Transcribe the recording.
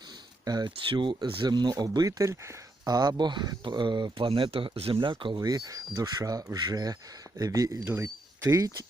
цю земну обитель або планету Земля, коли душа вже відлетить.